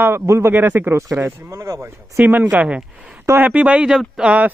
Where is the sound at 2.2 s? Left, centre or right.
Right.